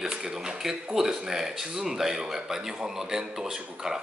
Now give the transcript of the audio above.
ですけども、結構ですね、沈んだ色がやっぱり日本の伝統色カラー。